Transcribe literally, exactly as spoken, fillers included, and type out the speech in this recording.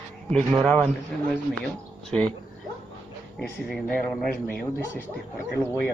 Lo ignoraban. Ese no es mío. Sí. Ese dinero no es mío, dice este, ¿por qué lo voy a